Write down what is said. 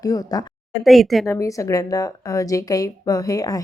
होता. आता इथे ना मी सगळ्यांना जे काही हे आहे.